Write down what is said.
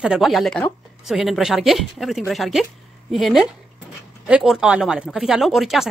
ተደርጓል፣ ያለቀ ነው። So ይሄንን brush አድርጌ፣ everything brush አድርጌ ይሄንን እቆርጠዋለሁ ማለት ነው። ከፊት ያለውን ቆርጬ።